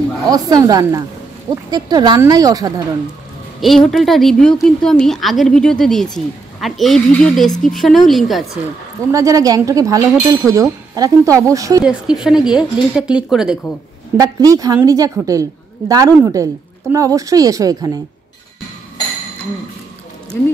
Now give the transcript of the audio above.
Awesome রান্না, প্রত্যেকটা রান্নাই অসাধারণ। এই হোটেলটার রিভিউ কিন্তু আমি আগের ভিডিওতে দিয়েছি, আর এই ভিডিও ডেসক্রিপশনেও লিঙ্ক আছে। তোমরা যারা গ্যাংটকে ভালো হোটেল খোঁজো তারা কিন্তু অবশ্যই ডেসক্রিপশনে গিয়ে লিঙ্কটা ক্লিক করে দেখো। The Creek Hungry Jack hotel, দারুণ হোটেল, তোমরা অবশ্যই এসো এখানে।